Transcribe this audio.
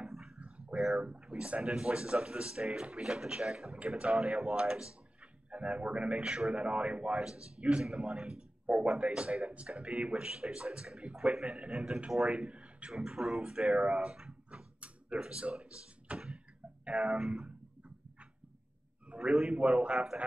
Where we send invoices up to the state, we get the check, and we give it to Odd Alewives, and then we're gonna make sure that Odd Alewives is using the money for what they say that it's gonna be, which they've said it's gonna be equipment and inventory to improve their facilities. Really, what'll have to